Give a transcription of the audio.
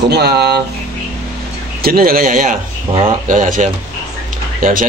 Cũng chín đó cho cả nhà nha. Đó, cả nhà xem. Giờ em sẽ.